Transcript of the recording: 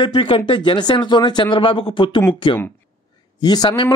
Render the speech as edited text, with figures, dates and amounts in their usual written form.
BJP కంటే జనసేనతోనే చంద్రబాబుకు పొత్తు ముఖ్యం. ఈ సమయంలో.